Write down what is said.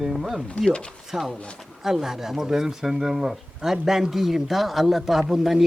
Var mı? Yok, sağ olasın. Allah razı olsun. Ama benim senden var. Ay ben değilim daha, Allah daha bundan.